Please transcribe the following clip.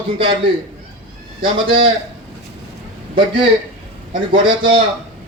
काढली. त्यामध्ये बग्गी आणि घोड्याचा.